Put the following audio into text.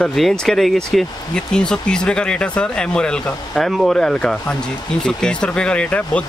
Sir range क्या रहेगी इसकी? ये 330 रुपये का रेट है सर, एम और एल का। एम और एल का। हाँ जी, 330 रुपये का रेट है। बहुत।